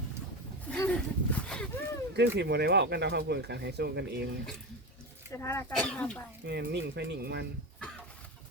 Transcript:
คือสิบ่ได้เว้ากันดอก เฮาเบิ่งกันให้ส่งกันเอง สถานการณ์พาไป แม่น นิ่งไผนิ่งมัน